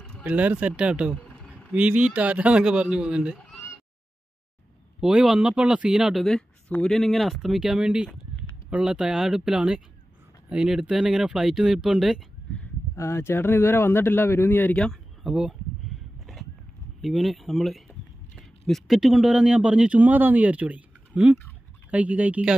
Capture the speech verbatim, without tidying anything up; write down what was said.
പിള്ളേർ സെറ്റാട്ടോ, V V Tata എന്നൊക്കെ പറഞ്ഞു പോകുന്നുണ്ട്. പോയി വന്നപ്പോൾ ഉള്ള സീനാട്ടോ ഇത്. സൂര്യൻ ഇങ്ങനെ അസ്തമിക്കാൻ വേണ്ടി ഉള്ള തയ്യാറെടുപ്പിലാണ്. അതിനടുത്ത് തന്നെ ഇങ്ങനെ ഫ്ലൈറ്റ് നിൽപ്പുണ്ട്. ചേട്ടൻ ഇതുവരെ വന്നിട്ടില്ല, വരുമെന്ന് വിചാരിക്കാം. അപ്പോൾ ഇവന് നമ്മൾ ബിസ്ക്കറ്റ് കൊണ്ടുവരാമെന്ന് ഞാൻ പറഞ്ഞു, ചുമ്മാതാന്ന് വിചാരിച്ചോടി. കഴിക്ക് കഴിക്ക്.